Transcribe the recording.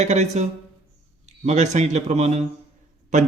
करायचं? मग सांगितल्याप्रमाणे.